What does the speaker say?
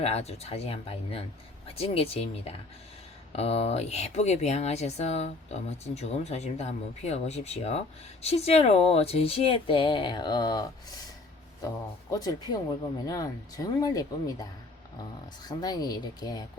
아주 차지한 바 있는 멋진 개체입니다. 예쁘게 배양하셔서 또 멋진 주금소심도 한번 피워보십시오. 실제로 전시회 때 또 꽃을 피운 걸 보면은 정말 예쁩니다. 상당히 이렇게.